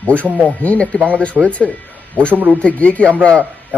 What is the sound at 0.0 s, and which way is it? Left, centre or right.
Speech, left.